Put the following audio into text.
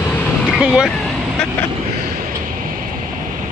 What?